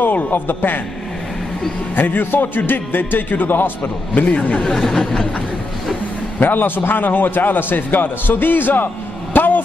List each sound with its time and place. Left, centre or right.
0.0 s a man's voice: left
2.0 s a man's voice: left
4.1 s speech: left
4.6 s a sound: centre
6.4 s a man's voice: left